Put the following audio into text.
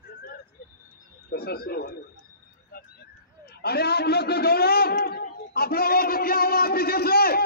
अरे आप लोग को गौरव, आप लोगों को क्या हुआ पीछे से?